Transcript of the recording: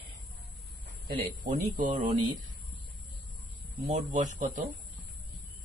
তাহলে অনিক ও রনির মোট বয়স কত?